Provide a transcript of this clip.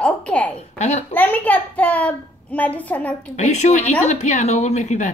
Okay. Let me get the medicine out of the Are you sure eating the piano will make me better?